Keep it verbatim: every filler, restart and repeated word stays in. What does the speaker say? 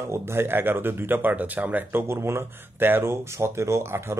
অধ্যায় এগারোতে দুইটা পার্ট আছে, আমরা একটাও করবো না। তেরো, সতেরো, আঠারো।